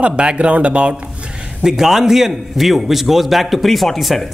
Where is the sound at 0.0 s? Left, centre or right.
Right.